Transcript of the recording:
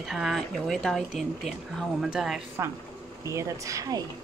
它有味道一点点，然后我们再来放别的菜。